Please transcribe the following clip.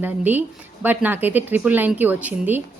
But నాకైతే 999కి వచ్చింది.